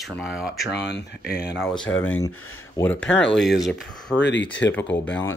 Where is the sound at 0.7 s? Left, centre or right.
Left.